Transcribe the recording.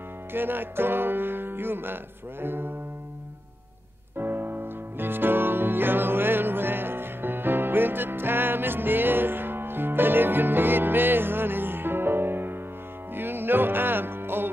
Can I call you my friend? Leaves gone yellow and red. Winter time is near, and if you need me, honey, you know I'm.